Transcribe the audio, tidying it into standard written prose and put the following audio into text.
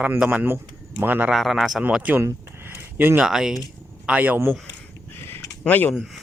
Nararamdaman mo, mga nararanasan mo, at yun nga ay ayaw mo. Ngayon,